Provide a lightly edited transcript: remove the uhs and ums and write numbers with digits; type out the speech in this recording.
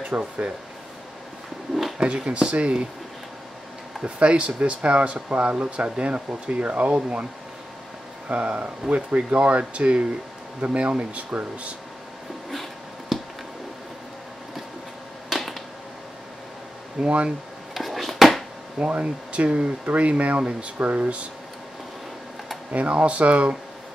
Retrofit. As you can see, the face of this power supply looks identical to your old one with regard to the mounting screws. One, two, three mounting screws, and also